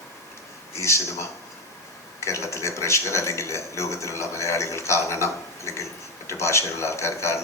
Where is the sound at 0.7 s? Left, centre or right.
Left.